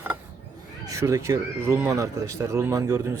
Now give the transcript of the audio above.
Şuradaki rulman arkadaşlar. Rulman gördüğünüz.